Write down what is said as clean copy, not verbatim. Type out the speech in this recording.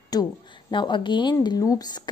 2. Now again the loops